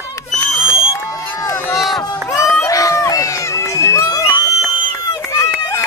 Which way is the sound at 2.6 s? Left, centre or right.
Left.